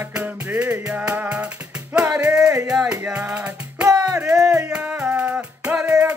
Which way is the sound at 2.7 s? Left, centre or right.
Centre.